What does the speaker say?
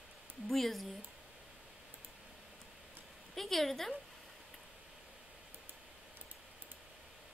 Bu yazıyı. Bir girdim.